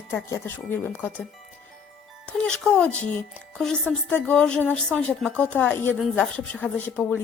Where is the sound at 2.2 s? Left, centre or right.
Centre.